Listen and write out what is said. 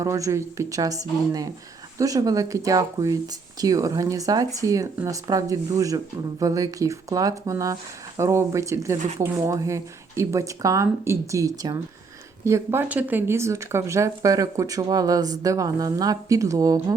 Народжують під час війни. Дуже велике дякую тій організації. Насправді дуже великий вклад вона робить для допомоги і батькам, і дітям. Як бачите, Лізочка вже перекочувала з дивана на підлогу.